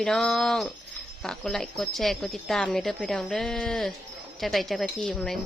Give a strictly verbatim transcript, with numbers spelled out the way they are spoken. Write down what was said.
พี่น้อง ฝากกดไลค์กดแชร์กดติดตามในเด้อพี่น้องเด้อจากใดจากนาทีของไหน.